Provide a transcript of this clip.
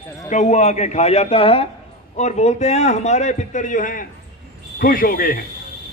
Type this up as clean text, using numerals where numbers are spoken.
कौआ आके खा जाता है और बोलते हैं हमारे पितर जो हैं खुश हो गए हैं।